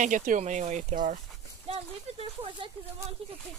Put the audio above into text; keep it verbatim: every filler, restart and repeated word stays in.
Can't get through them anyway if there are. Now leave it there for a sec because I want to take a picture.